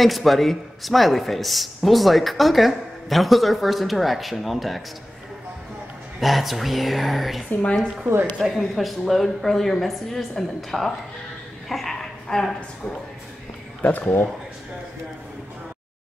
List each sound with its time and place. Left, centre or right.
0.0 s speech: centre
6.1 s speech: centre
12.3 s a woman's voice: centre
13.8 s speech: left